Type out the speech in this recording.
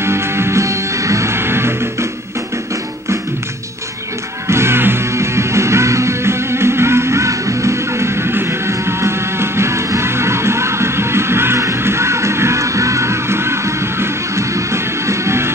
(no speech)